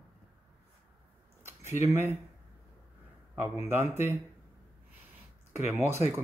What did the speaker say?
Firme, abundante, cremosa y con